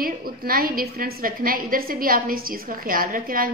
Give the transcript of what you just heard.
उतना ही डिफरेंस रखना है। इधर से भी आपने इस चीज़ का ख्याल रखना।